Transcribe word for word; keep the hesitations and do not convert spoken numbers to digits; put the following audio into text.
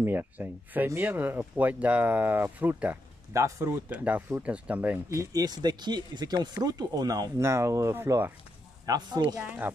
Sim. Fêmea pode dar fruta. Da fruta. Da frutas também. E esse daqui, esse aqui é um fruto ou não? Não, flor. É a flor. A.